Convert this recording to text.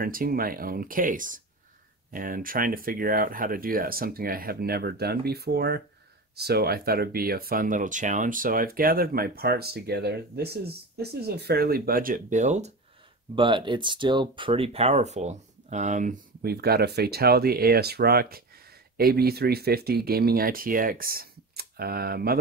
Printing my own case and trying to figure out how to do that, something I have never done before. So I thought it'd be a fun little challenge. So I've gathered my parts together. This is a fairly budget build, but it's still pretty powerful. We've got a Fatality ASRock AB350 Gaming ITX motherboard.